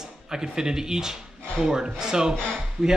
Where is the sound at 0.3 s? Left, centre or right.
Centre.